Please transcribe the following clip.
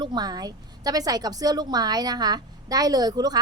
ลูกไม้ จะไปใส่กับเสื้อลูกไม้นะคะ ได้เลยคุณลูกค้า